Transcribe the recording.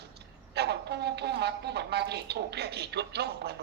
แต่ว่าผู้มักผู้บัดมักเลขธูปเรียกที่จุดลงเมื่อ